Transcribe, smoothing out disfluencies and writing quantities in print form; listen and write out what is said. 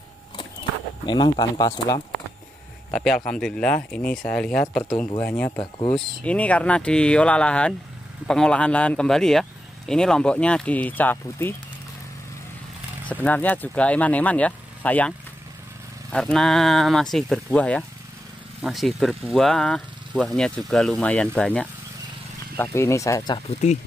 Memang tanpa sulam, tapi alhamdulillah ini saya lihat pertumbuhannya bagus. Ini karena diolah lahan, pengolahan lahan kembali ya. Ini lomboknya dicabuti. Sebenarnya juga eman-eman ya, sayang. Karena masih berbuah ya. Masih berbuah, buahnya juga lumayan banyak. Tapi ini saya cabuti.